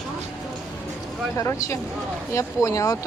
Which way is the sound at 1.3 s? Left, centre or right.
Left.